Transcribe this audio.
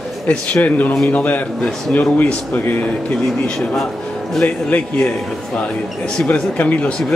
E scende un omino verde, il signor Wisp, che gli dice: ma lei chi è che fa? E Camillo si